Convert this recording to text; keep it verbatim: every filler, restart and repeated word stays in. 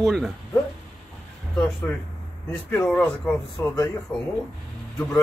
Довольны? Да. Так что не с первого раза к вам сюда доехал, но добрались.